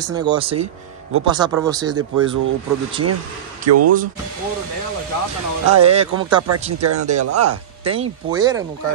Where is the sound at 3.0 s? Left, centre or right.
Right.